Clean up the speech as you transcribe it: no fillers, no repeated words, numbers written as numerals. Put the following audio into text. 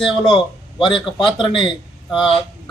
సేవలో వారి యొక్క పాత్రని.